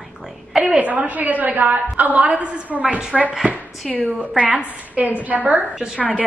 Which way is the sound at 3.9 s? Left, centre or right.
Right.